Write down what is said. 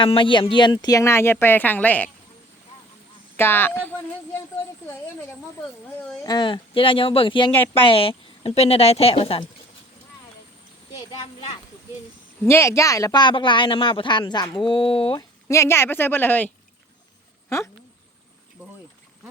มาเยี่ยมเยียนเทียงนายายแปรครั้งแรก กะ เอ้ยเพิ่นเฮ็ดเพียงตัวจะเสือเองเลยอยากมาเบิ่งเฮ้ยเอ้ย เออเจ๊ดายังมาเบิ่งเทียงยายแปรมันเป็นอะไรแท้วะสัน เจ๊ดำลาบสุกิน แยกย้ายละป้าบักลายนะมาบ่ทันสามโอ้ยแยกย้ายไปเซยเบิดเลยเฮ้ย ฮะ บ่เฮ้ย